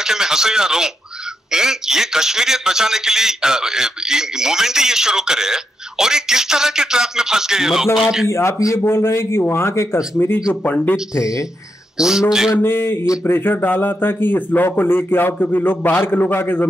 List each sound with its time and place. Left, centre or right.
0.0 s a man's voice: centre
8.3 s a man's voice: left
10.2 s speech: left
12.0 s a man's voice: centre
12.6 s speech: left
13.0 s speech: left
13.3 s speech: left